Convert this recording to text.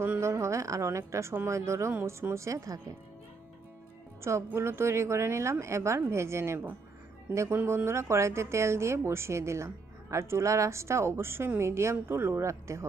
সুন্দর হয় আর অনেকটা সময় ধরেও মুচমুচে থাকে। চপগুলো তৈরি করে নিলাম, এবার ভেজে নেব। দেখুন বন্ধুরা, কড়াইতে তেল দিয়ে বসিয়ে দিলাম। আর চুলার আঁচটা অবশ্যই medium to low রাখতে হবে।